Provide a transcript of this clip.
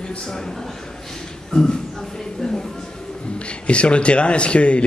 Et sur le terrain, est-ce qu'il